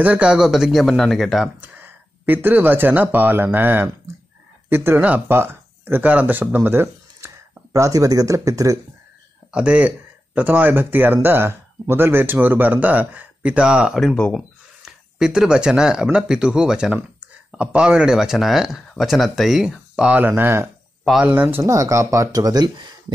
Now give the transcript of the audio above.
எதற்காக பிரதிஜை பண்ணான்னு கேட்டா பித்ருவச்சன பாலன. பித்ருன்னா அப்பா, ரிகாராந்த சப்தம் அது. பிராதிபதிகத்தில் பித்ரு. அதே பிரதமா விபக்தியாக இருந்தால் முதல் வேற்றுமை உருபாக இருந்தால் பிதா அப்படின்னு போகும். பித்ரு வச்சன அப்படின்னா பிதுகு வச்சனம், அப்பாவினுடைய வச்சனத்தை பாலன, பாலனன்னு சொன்னால் காப்பாற்றுவதில்.